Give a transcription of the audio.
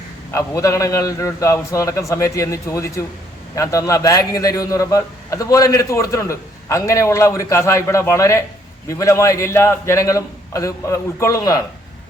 ആ ഭൂതഗണങ്ങളുടെ അടുത്ത് ആ ഉത്സവം നടക്കുന്ന സമയത്ത് എന്ന് ചോദിച്ചു, ഞാൻ തന്ന ബാഗിങ് തരുമെന്ന് പറയുമ്പോൾ അതുപോലെ തന്നെ എടുത്തു കൊടുത്തിട്ടുണ്ട്. അങ്ങനെയുള്ള ഒരു കഥ ഇവിടെ വളരെ വിപുലമായ എല്ലാ ജനങ്ങളും അത് ഉൾക്കൊള്ളുന്നതാണ്.